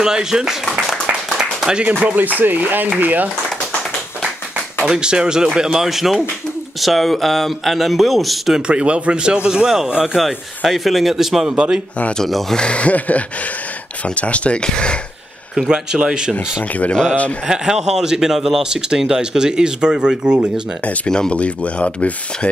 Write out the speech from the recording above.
Congratulations. As you can probably see and hear, I think Sarah's a little bit emotional. So, and Will's doing pretty well for himself as well. Okay. How are you feeling at this moment, buddy? I don't know. Fantastic. Congratulations. Thank you very much. How hard has it been over the last 16 days? Because it is very, very grueling, isn't it? It's been unbelievably hard. We've